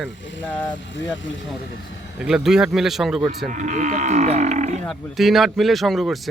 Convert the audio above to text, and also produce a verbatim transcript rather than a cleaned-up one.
এগুলা দুই হাট মিলে সংগ্রহ করছি। এগুলা দুই হাট মিলে সংগ্রহ করছেন? এইটা তিনটা, তিন হাট মিলে। তিন হাট মিলে সংগ্রহ করছেন।